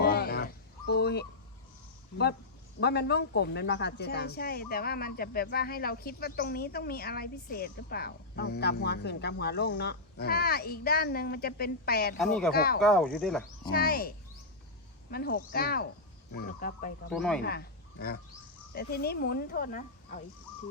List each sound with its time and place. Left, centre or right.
0.0 s a sound: left
2.8 s speech: left
12.2 s speech: centre
12.5 s speech: left
12.8 s speech: centre
13.7 s speech: left
15.1 s speech: left
17.1 s speech: centre
17.4 s speech: left